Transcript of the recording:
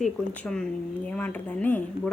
కొంచెం ఏమంటారు దాన్ని.